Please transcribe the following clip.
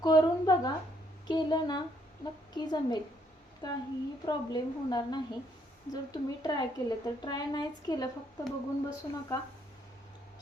करून बघा, केलं ना नक्की जमेल, काहीही प्रॉब्लेम होणार नाही जर तुम्ही ट्राय केलं तर. ट्राय नाहीच केलं, फक्त बघून बसू नका.